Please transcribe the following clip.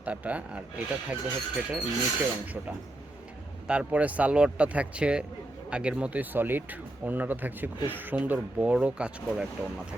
হাতাটা, আর এটা থাকবে হচ্ছে এটার নিচের অংশটা। তারপরে সালোয়ারটা থাকছে আগের মতোই সলিড, ওড়নাটা থাকছে খুব সুন্দর বড় কাজ করা একটা ওড়না থাকছে।